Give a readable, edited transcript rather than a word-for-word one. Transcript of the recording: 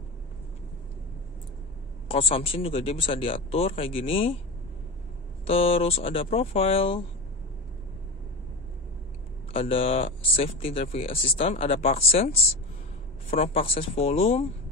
Consumption juga dia bisa diatur kayak gini. Terus ada profile, ada safety driving assistant, ada park sense, front park sense volume.